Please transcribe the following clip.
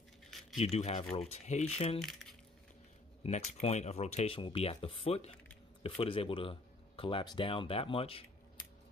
You do have rotation. Next point of rotation will be at the foot. The foot is able to collapse down that much.